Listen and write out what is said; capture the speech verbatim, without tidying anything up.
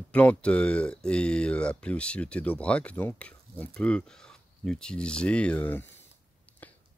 Cette plante est appelée aussi le thé d'Aubrac, donc on peut l'utiliser.